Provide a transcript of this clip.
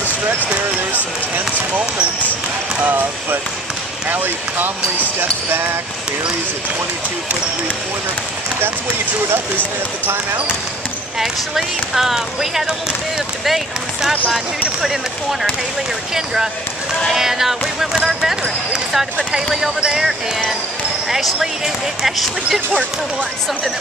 Stretch there, there's some tense moments, but Allie calmly steps back, buries a 22-foot three-pointer. That's what you drew it up, isn't it, at the timeout? Actually, we had a little bit of debate on the sideline who to put in the corner, Haley or Kendra, and we went with our veteran. We decided to put Haley over there, and actually, it actually did work for once, something that